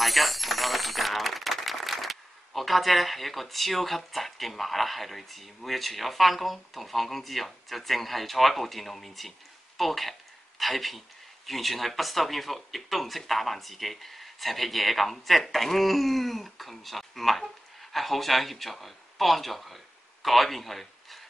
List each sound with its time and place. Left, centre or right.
0.0 s speech: centre